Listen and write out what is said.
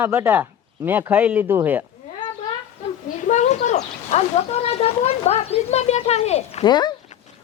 બટા, મેં ખાઈ લીધું છે. હે બા, તમે ફ્રીજમાં શું કરો? આમ જોતો રાધા બોન, બા ફ્રીજમાં બેઠા છે. હે?